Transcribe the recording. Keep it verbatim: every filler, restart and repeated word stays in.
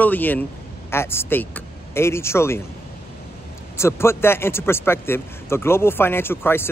Trillion at stake. eighty trillion. To put that into perspective, the global financial crisis